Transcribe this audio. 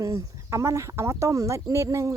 เอามาต้มนิดนึง